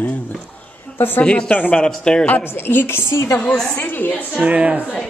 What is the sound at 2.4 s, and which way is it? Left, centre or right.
Speech, left.